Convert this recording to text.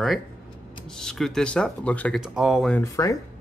All right, scoot this up. It looks like it's all in frame.